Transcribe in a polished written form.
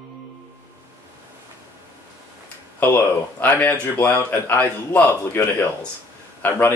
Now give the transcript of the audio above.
Hello, I'm Andrew Blount, and I love Laguna Hills. I'm running